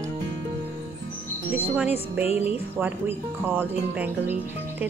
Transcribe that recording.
This one is bay leaf, what we call in Bengali.